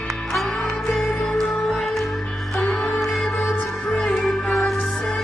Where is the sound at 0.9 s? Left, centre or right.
Centre.